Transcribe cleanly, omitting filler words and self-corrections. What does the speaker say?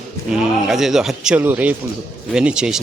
అదేదో హత్యలు, రేపులు ఇవన్నీ చేసిన.